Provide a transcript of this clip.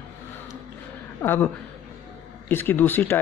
अब इसकी दूसरी।